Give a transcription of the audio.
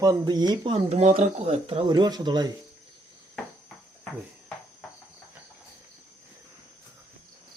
പന്ത്, ഈ പന്ത് മാത്രം എത്ര ഒരു വർഷത്തോളായി.